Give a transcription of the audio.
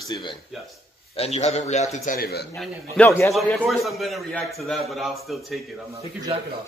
Receiving. Yes. And you haven't reacted to any of it. None of it. No, he hasn't reacted. Of course I'm going to react to that, but I'll still take it. I'm not. Take your jacket off.